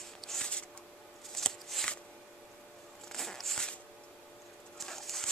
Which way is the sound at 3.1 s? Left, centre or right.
Centre.